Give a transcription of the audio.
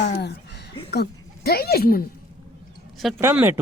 કંઈક થઈ જઈશ મને. ટમેટું.